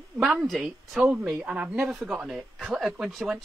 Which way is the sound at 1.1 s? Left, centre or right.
Right.